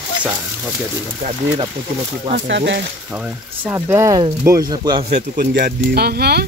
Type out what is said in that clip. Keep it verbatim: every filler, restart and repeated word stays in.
Ça, on va regarder, on va regarder, la pointe pied pois Congo. Ah ouais. Ça belle. Bon, j'ai pour faire tout qu'on garder. Uh-huh.